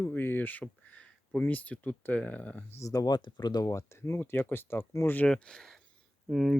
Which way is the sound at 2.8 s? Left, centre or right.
Left.